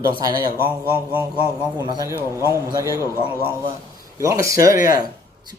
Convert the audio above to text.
Dong sai na ya gong gong gong gong gong ku na sai ke gong mu sai ke gong gong gong gong la se de.